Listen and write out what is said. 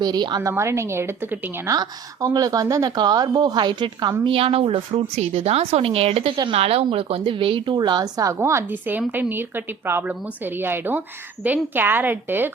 அந்த மாதிரி நீங்கள் எடுத்துக்கிட்டிங்கன்னா உங்களுக்கு வந்து அந்த கார்போஹைட்ரேட் கம்மியான உள்ள ஃப்ரூட்ஸ் இதுதான். ஸோ நீங்கள் எடுத்துக்கிறனால உங்களுக்கு வந்து வெயிட்டும் லாஸ் ஆகும். At the same time நீர்க்கட்டி ப்ராப்ளமும் சரியாயிடும். தென் கேரட்டு.